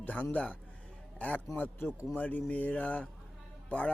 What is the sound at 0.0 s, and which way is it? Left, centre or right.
A man's voice, centre.